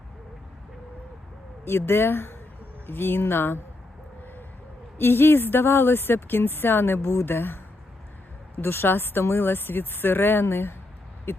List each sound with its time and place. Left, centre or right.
1.6 s speech: left
4.9 s speech: left